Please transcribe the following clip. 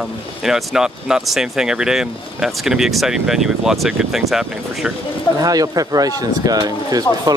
You know, it's not the same thing every day, and that's going to be an exciting venue with lots of good things happening for sure. And how are your preparations going? Because we follow